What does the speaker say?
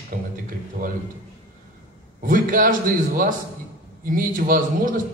Этой криптовалюты. Вы, каждый из вас, имеете возможность.